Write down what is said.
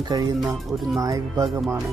കഴിയുന്ന ഒരു നായ വിഭാഗമാണ്.